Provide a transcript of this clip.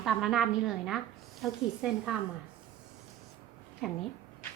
ตามระนาบนี้เลยนะ แล้วขีดเส้นข้ามมา แบบนี้